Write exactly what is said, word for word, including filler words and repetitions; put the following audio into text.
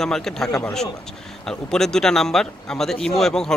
Market, Dhaka বারোশো পাঁচ। আর উপরের দুটা নাম্বার আমাদের ইমো এবং।